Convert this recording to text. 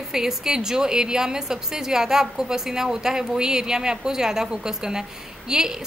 Face के जो area में सबसे ज़्यादा आपको पसीना होता है वही एरिया में आपको ज़्यादा फोकस करना है। ये।